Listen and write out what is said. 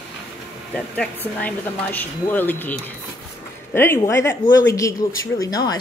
That's the name of the motion, whirligig. But anyway, that whirligig looks really nice.